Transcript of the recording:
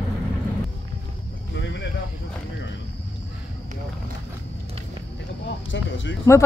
Men vi må ned der på sånn gangen. Det går bra. Sant det var sykt. Мы.